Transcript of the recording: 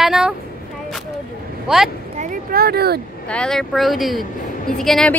Channel? Tyler Pro Dude. What? Tyler Pro Dude. Tyler Pro Dude. He's gonna be